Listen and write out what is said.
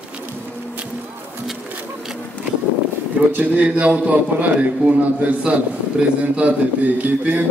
Procedee de autoapărare cu un adversar prezentate pe echipe.